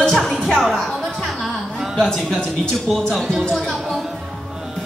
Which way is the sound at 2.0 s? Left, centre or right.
Centre.